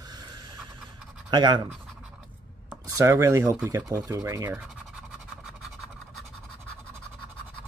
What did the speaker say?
I got him. So I really hope we get pulled through right here.